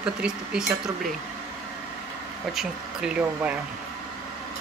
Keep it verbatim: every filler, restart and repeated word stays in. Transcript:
По триста пятьдесят рублей. Очень клевая.